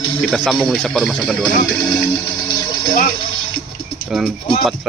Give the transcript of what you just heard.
Kita sambung di Saparu Masang kedua nanti dengan 4.